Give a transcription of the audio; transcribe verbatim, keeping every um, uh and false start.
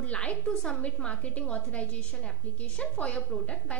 Like to submit marketing authorization application for your product by